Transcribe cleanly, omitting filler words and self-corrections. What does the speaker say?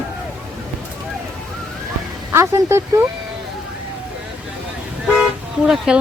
আসেন তো একটু। পুরো খেলনা।